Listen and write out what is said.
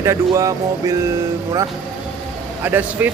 Ada dua mobil murah, ada Swift.